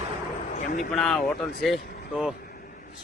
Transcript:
એમની પણ આ હોટલ છે. તો.